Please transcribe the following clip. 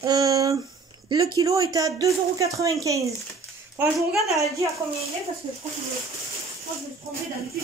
Le kilo est à 2,95 €. Bon, je regarde à Aldi à combien il est parce que je crois que je me suis trompée d'habitude.